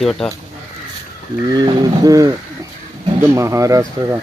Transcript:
ഇത് മഹാരാഷ്ട്ര.